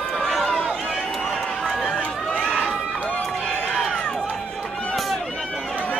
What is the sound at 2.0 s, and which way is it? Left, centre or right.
Run, left.